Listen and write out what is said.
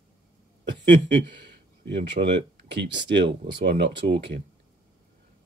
I'm trying to keep still. That's why I'm not talking.